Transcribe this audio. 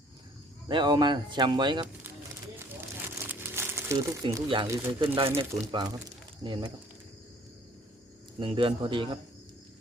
แล้วเอามาชำไว้ครับ คือทุกสิ่งทุกอย่างรีไซเคิลได้ไม่สูญเปล่าครับนี่เห็นไหมครับ1 เดือนพอดีครับ